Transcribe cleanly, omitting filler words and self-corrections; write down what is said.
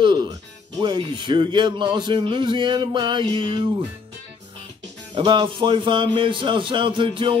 Well, you sure get lost in Louisiana Bayou. About 45 minutes south of